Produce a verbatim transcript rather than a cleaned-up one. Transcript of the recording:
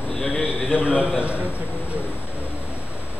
Reasonable.